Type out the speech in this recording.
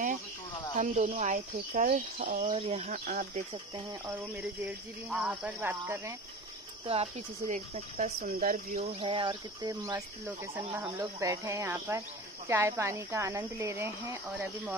हम दोनों आए थे कल और यहाँ आप देख सकते हैं, और वो मेरे जेठ जी भी यहाँ पर बात कर रहे हैं। तो आप पीछे से देख सकते हैं कितना सुंदर व्यू है और कितने मस्त लोकेशन में हम लोग बैठे हैं। यहाँ पर चाय पानी का आनंद ले रहे हैं और अभी।